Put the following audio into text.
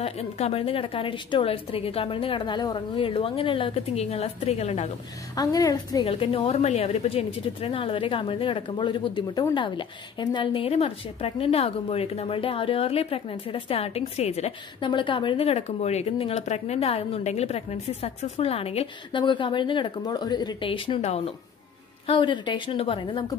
കമിഴ്ന്ന് കിടക്കാനായിട്ട് ഇഷ്ടമുള്ള ഒരു സ്ത്രീക്ക് കമിഴ്ന്ന് കിടന്നാലേ ഉറങ്ങുകയുള്ളൂ, അങ്ങനെയുള്ളവർക്ക് തിങ്കിങ്ങുള്ള സ്ത്രീകളുണ്ടാകും. അങ്ങനെയുള്ള സ്ത്രീകൾക്ക് നോർമലി അവരിപ്പോൾ ജനിച്ചിട്ട് ഇത്രയും നാൾ വരെ കമിഴ്ന്ന് കിടക്കുമ്പോൾ ഒരു ബുദ്ധിമുട്ടും ഉണ്ടാവില്ല. എന്നാൽ നേരെ മറിച്ച് പ്രഗ്നന്റ് ആകുമ്പോഴേക്കും നമ്മളുടെ ആ ഒരു ഏർലി പ്രഗ്നൻസിയുടെ സ്റ്റാർട്ടിങ് സ്റ്റേജിൽ നമ്മൾ കമിഴ്ന്ന് കിടക്കുമ്പോഴേക്കും നിങ്ങൾ പ്രഗ്നന്റ് ആകുന്നുണ്ടെങ്കിൽ, പ്രഗ്നൻസി സക്സസ്ഫുൾ ആണെങ്കിൽ നമുക്ക് കമിഴ്ന്ന് കിടക്കുമ്പോൾ ഒരു ഇറിറ്റേഷൻ ഉണ്ടാവുന്നു. ആ ഒരു ഇറിറ്റേഷൻ എന്ന് പറയുന്നത് നമുക്ക്